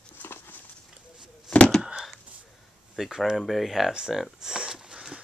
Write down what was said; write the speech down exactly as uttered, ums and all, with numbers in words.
Uh, the cranberry half cents.